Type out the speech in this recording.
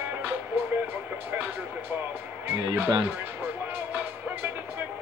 Yeah, you're banned.